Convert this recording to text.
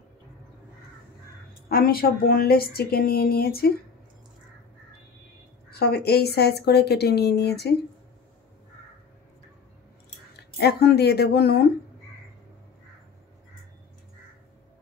আমি সব boneless chicken নিয়ে নিয়েছি, সব এই সাইজ করে কেটে নিয়ে নিয়েছি। এখন দিয়ে দেব নুন।